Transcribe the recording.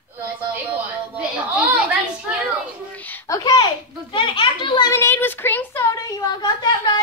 That's a big one. Oh, that's huge. Okay, then after lemonade was cream soda. You all got that right.